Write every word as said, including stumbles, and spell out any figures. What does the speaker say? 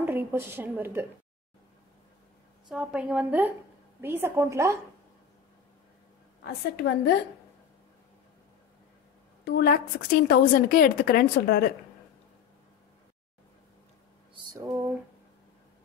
Reposition வருது. So அப்போ இங்கே வந்து பீஸ் அக்கௌண்ட்டில் அசட் வந்து டூ லேக் சிக்ஸ்டீன் தௌசண்ட்க்கு எடுத்துக்கிறேன்னு சொல்கிறாரு. ஸோ.